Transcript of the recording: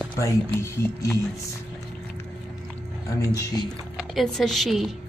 Baby he is. I mean she. It's a she.